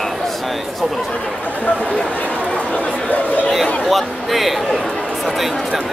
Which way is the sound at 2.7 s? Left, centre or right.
Left.